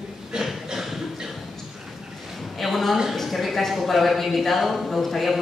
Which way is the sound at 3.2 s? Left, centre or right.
Centre.